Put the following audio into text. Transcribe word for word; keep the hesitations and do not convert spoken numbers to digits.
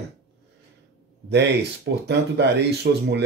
dez. Portanto, darei suas mulheres.